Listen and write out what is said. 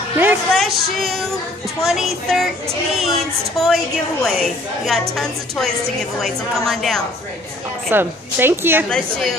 God bless you. 2013's toy giveaway. We got tons of toys to give away, so come on down. Awesome. Thank you. God bless you.